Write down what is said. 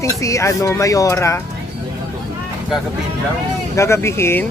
Si ano, Mayora. Gagabihin lang. Gagabihin.